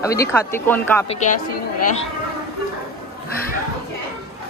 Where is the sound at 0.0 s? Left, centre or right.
Centre.